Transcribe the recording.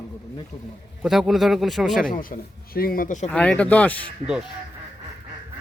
গরু, নিখুঁত মাল। কোথাও কোনো ধরনের কোনো সমস্যা নেই? সমস্যা নেই, শিং মাথা সব। আর এটা 10। 10।